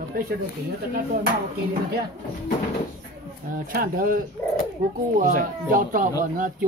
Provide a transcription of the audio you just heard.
Peb sawv daws tseem yuav rov qab tuaj noj ua ke li no thiab. Tshaj ntawd kuv kuj nco txog uas no.